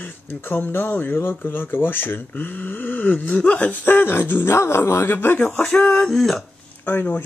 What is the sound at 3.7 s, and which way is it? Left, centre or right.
Speech, left.